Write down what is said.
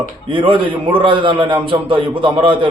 ఈ రోజు ఈ మూడు రాజధానులు అనే అంశంతో ఇప్పుడు అమరావతి.